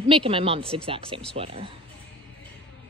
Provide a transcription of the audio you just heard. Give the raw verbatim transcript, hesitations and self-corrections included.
Making my mom this exact same sweater.